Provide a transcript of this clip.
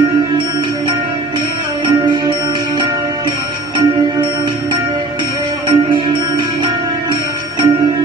(no speech)